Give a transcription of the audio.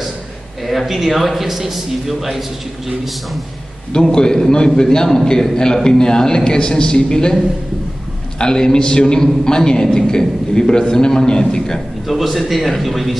A pineal é que é sensível a esse tipo de emissão. Dunque noi vediamo che è la pineale che è sensibile alle emissioni magnetiche, di vibrazione magnetica. Então você tem aqui uma emissão.